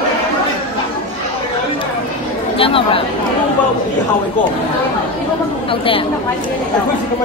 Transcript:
ꯏꯟꯖꯥꯡ ꯍꯥꯎꯕ꯭ꯔꯥ? ꯏꯔꯣꯝꯕ ꯎꯇꯤ ꯍꯥꯎꯋꯦꯀꯣ꯫ ꯍꯥꯎꯇꯦ꯫